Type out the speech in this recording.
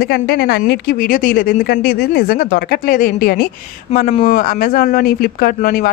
ఎందుకంటే నేను అన్నిటికీ వీడియో తీయలేదు, ఎందుకంటే ఇది నిజంగా దొరకట్లేదు ఏంటి అని. మనము అమెజాన్లోని ఫ్లిప్కార్ట్లోని.